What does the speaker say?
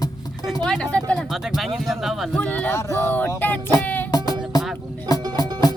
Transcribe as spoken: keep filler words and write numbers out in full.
কয় না। অর্ধেক ভাঙিয়ে দিলাম তাও পারলো না। ফুল ফুটেছে। ফাগুনে।